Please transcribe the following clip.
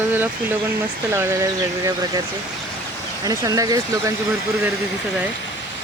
बाजूला फुलं पण मस्त लावलेले आहेत वेगवेगळ्या प्रकारचे आणि संध्याकाळीच लोकांची भरपूर गर्दी दिसत आहे.